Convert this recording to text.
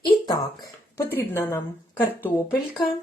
І так, потрібна нам картопелька.